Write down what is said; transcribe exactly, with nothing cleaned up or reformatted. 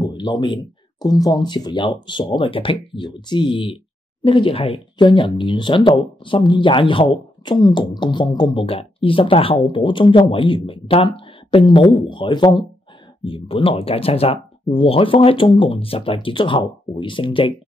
媒露面，官方似乎有所謂嘅闢謠之意。呢個亦係讓人聯想到十月廿二號中共官方公布嘅二十大候補中央委員名單，並冇胡海峰。原本外界猜測胡海峰喺中共二十大結束後會升職。